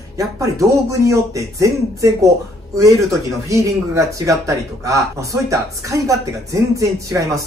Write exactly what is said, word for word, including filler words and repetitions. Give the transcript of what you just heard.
やっぱり道具によって全然こう、植える時のフィーリングが違ったりとか、まあ、そういった使い勝手が全然違います。